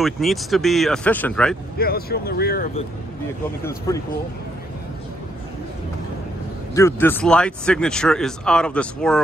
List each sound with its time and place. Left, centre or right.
0.0 s speech: centre
1.8 s speech: left
3.6 s speech: centre
6.7 s speech: centre